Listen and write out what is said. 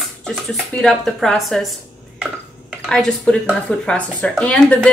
Just to speed up the process, I just put it in the food processor. And the